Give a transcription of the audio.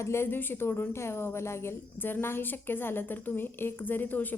आदल्याच दिवशी तोडून ठेवावं लागेल. जर नाही शक्य झालं तर तुम्ही एक जरी तुळशी.